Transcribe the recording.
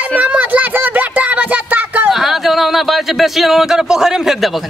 मामा ला छै बेटा आबै छै ताक। अहाँ जे ओना ओना बाजै छै बेसी ओना कर पोखरि में फेंक देब।